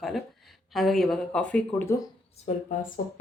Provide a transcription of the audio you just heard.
ಹಾಗಾಗಿ ಇವಾಗ ಕಾಫಿ ಕುಡಿದು ಸ್ವಲ್ಪ ಸೊಪ್ಪು.